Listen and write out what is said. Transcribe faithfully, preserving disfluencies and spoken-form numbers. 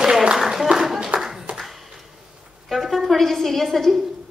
کویتا تھوڑی جیہی سیریس ہے جی۔